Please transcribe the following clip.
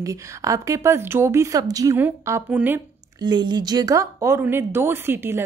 आपके पास जो भी सब्जी हो आप उन्हें ले लीजिएगा और उन्हें 2 सीटी।